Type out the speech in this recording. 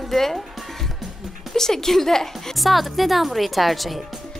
Bu şekilde. Sadık, neden burayı tercih etti?